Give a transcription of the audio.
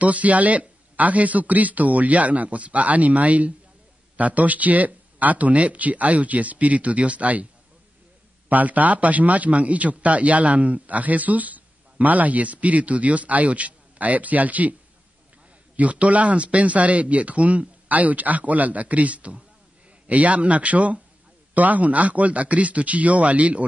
To syal heb' a Jesucristo ol yak'nak'och sb'a animahil, tato xchi heb' aton heb' chi ayoch Yespíritu Dios t'ay. Palta a pax mach manh ichok ta yalan t'a Jesús, malaj Yespíritu Dios ayoch t'a heb' syal chi'. Yujtol lajan spensar heb' yet' jun ayoch ajk'olal t'a Cristo. Heyab'nakxo, to a jun ajk'ol t'a Cristo chi' yowalil ol.